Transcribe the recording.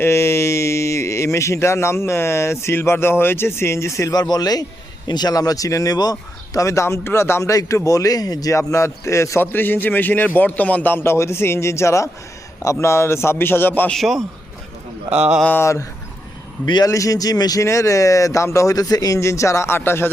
এই মেশিনটার নাম সিলভার দেওয়া হয়েছে, সিএনজি সিলভার বললেই ইনশাল্লাহ আমরা চিনে নেব। তো আমি দামটা একটু বলি যে আপনার 36 ইঞ্চি মেশিনের বর্তমান দামটা হইতেছে ইঞ্জিন ছাড়া আপনার 26,500, আর 42 ইঞ্চি মেশিনের দামটা হইতেছে ইঞ্জিন ছাড়া 28,000।